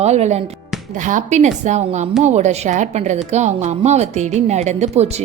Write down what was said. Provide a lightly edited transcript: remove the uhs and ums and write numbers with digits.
பால் விளையாண்டு அந்த ஹாப்பினஸ்ஸை அவங்க அம்மாவோட ஷேர் பண்ணுறதுக்கு அவங்க அம்மாவை தேடி நடந்து போச்சு.